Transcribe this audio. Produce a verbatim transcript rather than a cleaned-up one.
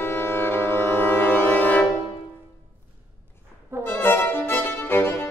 (no speech)